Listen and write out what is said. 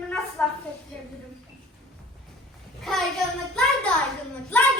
Nasıl affettirebilirim? Kırgınlıklar, dargınlıklar.